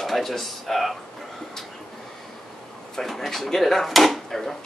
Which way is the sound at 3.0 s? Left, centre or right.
Centre.